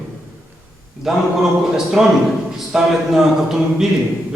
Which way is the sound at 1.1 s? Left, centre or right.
Centre.